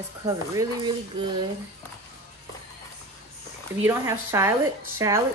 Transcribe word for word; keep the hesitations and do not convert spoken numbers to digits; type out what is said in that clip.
It's covered really, really good. If you don't have shallot, shallot.